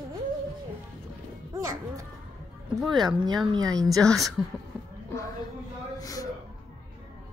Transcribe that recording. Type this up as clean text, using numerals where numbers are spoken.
뭘 얌얌이야, 인제 와서.